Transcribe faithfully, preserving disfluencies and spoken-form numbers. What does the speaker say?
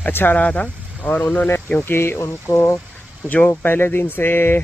अच्छा रहा था। और उन्होंने, क्योंकि उनको जो पहले दिन से।